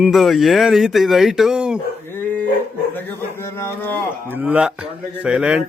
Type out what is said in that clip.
ಒಂದು ಏನ್ ಈತ ಇದು ಹೈಟು? ಇಲ್ಲ, ಸೈಲೆಂಟ್.